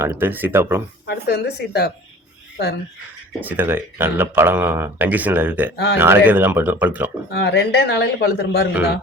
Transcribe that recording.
அடுத்து சீத்தாப்பழம். அடுத்து வந்து சீத்தா பாருங்க. சீத்தாக்காய் நல்ல பழம் கண்டிஷனில் இருக்குது. நாளைக்கே இதெல்லாம் பழுத்துரும். 2 நாளையில பழுத்துரும் பாருங்க.